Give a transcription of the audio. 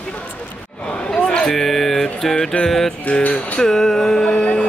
Du, du, du, du, du.